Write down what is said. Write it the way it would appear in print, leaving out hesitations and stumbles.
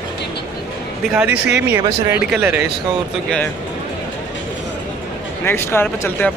दिखा दी, सेम ही है, बस रेड कलर है इसका, और तो क्या है। नेक्स्ट कार पे चलते हैं।